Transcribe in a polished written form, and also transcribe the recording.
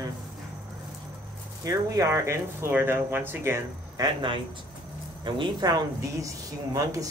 Here we are in Florida once again at night, and we found these humongous